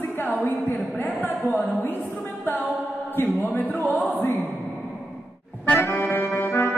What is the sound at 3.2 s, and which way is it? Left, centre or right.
Speech, left.